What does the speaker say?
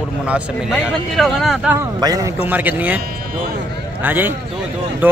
मुनासिब मिलेगा। भाई इनकी उम्र कितनी है? हाँ जी, 2।